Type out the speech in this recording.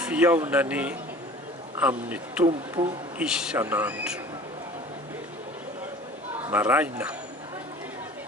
Fihaonany amin'ny Tompo isan'andro. Maraina.